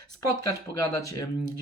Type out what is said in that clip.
Spotkać, pogadać.